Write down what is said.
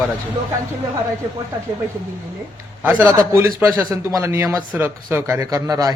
लोकांचे व्यवहाराचे पोस्टातले पैसे दिलेले. हा सर, आता पोलीस प्रशासन तुम्हाला नियमात सहकार्य करणार आहे.